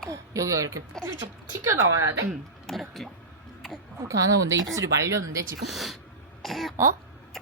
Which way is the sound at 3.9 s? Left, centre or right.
Right.